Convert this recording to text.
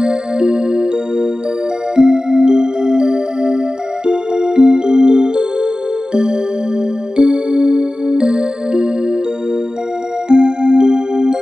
(no speech)